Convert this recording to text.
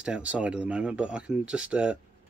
Outside at the moment, but I can just